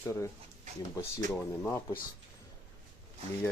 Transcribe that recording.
Ембосірований напис.